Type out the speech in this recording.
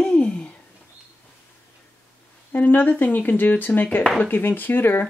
And another thing you can do to make it look even cuter